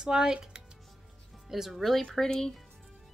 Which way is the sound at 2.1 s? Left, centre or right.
Centre.